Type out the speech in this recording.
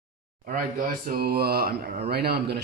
Alright guys, so right now I'm gonna